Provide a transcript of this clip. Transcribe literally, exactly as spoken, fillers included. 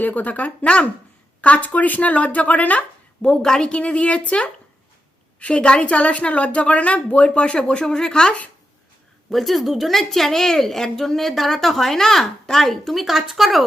কোথাকার নাম, কাজ করিস না লজ্জা করে না? বউ গাড়ি কিনে দিয়েছে, সেই গাড়ি চালাস না লজ্জা করে না? বউয়ের পয়সা বসে বসে খাস। বলছিস দুজনের চ্যানেল, একজনের দ্বারা তো হয় না, তাই তুমি কাজ করো।